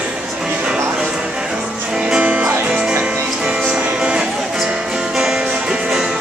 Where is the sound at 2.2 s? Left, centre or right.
Right.